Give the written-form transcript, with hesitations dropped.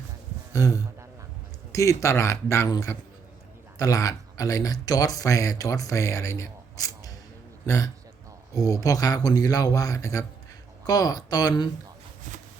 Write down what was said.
เออ ที่ตลาดดังครับ ตลาดอะไรนะจอร์จแฟร์จอร์จแฟร์อะไรเนี่ย นะ โอ้พ่อค้าคนนี้เล่าว่านะครับ ก็ตอน